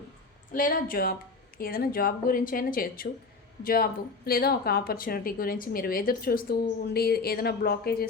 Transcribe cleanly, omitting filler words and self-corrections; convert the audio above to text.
లేదా జాబ్, ఏదైనా జాబ్ గురించి అయినా చేయొచ్చు. జాబు లేదా ఒక ఆపర్చునిటీ గురించి మీరు ఎదురు చూస్తూ ఉండి ఏదైనా బ్లాకేజెస్.